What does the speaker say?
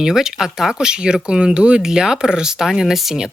А також її рекомендують для проростання насіння.